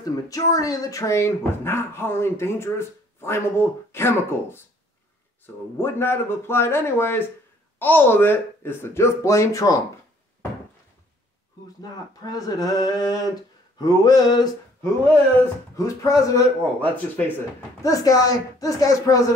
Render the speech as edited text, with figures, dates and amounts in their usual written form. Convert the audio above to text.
The majority of the train was not hauling dangerous, flammable chemicals. So it would not have applied anyways. All of it is to just blame Trump. Who's not president? Who is? Who is? Who's president? Well, let's just face it. This guy's president.